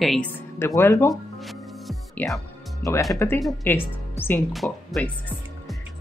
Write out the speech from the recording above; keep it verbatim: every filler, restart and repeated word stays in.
Que hice. Devuelvo y hago. Lo voy a repetir esto cinco veces.